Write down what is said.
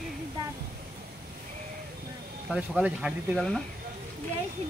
তাহলে সকালে ঝাড় দিতে গেল না?